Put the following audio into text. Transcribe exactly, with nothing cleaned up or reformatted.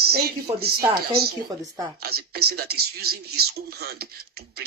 Thank you for the star. Thank you for the star. As a person that is using his own hand to bring.